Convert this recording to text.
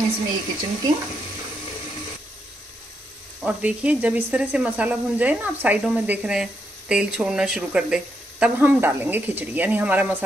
इसमें ये kitchen king. और देखिए जब इस तरह से मसाला भुन जाए ना, आप साइडों में देख रहे हैं तेल छोड़ना शुरू कर दे, तब हम डालेंगे खिचड़ी, यानी हमारा मसाला।